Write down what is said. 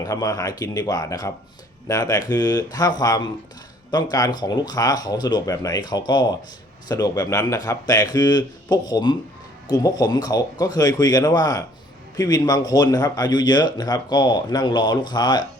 ทำมาหากินดีกว่านะครับนะแต่คือถ้าความ ต้องการของลูกค้าเขาสะดวกแบบไหนเขาก็สะดวกแบบนั้นนะครับ แต่คือพวกผมกลุ่มพวกผมเขาก็เคยคุยกันนะว่าพี่วินบางคนนะครับ อายุเยอะนะครับ ก็นั่งรอลูกค้า